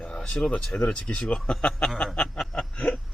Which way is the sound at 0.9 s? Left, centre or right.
Left.